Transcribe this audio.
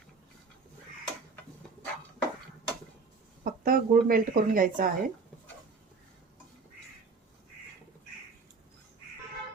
फक्त गूळ मेल्ट करून घ्यायचा आहे.